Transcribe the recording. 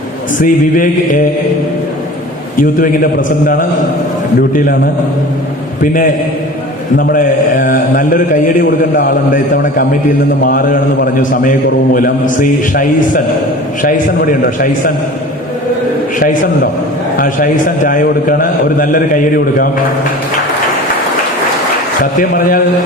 Shri Vivek A youth വിങ്ങിന്റെ പ്രസിഡന്റാണ്, ഡ്യൂട്ടിയിലാണ്. പിന്നെ നമ്മുടെ നല്ലൊരു കയ്യടി കൊടുക്കേണ്ട ആളുണ്ട്, ഇത്തവണ കമ്മിറ്റിയിൽ നിന്ന് മാറുകയാണെന്ന് പറഞ്ഞു സമയക്കുറവ് മൂലം. ശ്രീ ഷൈസൺ. ഷൈസൺ ഇവിടെയുണ്ടോ? ഷൈസൺ ഉണ്ടോ? ആ ഷൈസൺ ചായ കൊടുക്കുകയാണ്. ഒരു നല്ലൊരു കയ്യടി കൊടുക്കാം. സത്യം പറഞ്ഞാൽ.